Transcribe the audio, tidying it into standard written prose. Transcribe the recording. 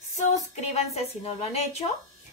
Suscríbanse si no lo han hecho.